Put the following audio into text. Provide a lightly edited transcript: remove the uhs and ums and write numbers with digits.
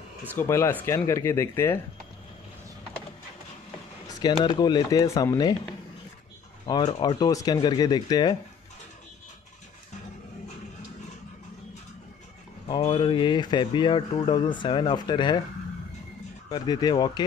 इसको पहला स्कैन करके देखते हैं। स्कैनर को लेते हैं सामने और ऑटो स्कैन करके देखते हैं। और ये फैबिया 2007 आफ्टर है, कर देते हैं ओके।